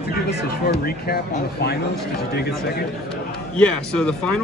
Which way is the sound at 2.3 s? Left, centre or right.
Left.